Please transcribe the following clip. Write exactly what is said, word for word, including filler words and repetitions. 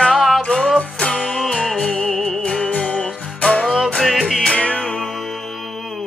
Are the fools of the